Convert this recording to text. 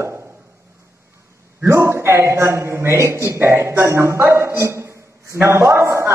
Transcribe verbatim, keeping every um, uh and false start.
Look at the numeric keypad. The number key numbers.